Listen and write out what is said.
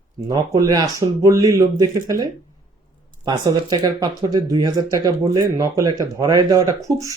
নকলের আসল বললেই লোক দেখে ফেলে। 5,000 টাকার পাথরে 2,000 টাকা বলে নকল একটা ধরায় দেওয়াটা খুব।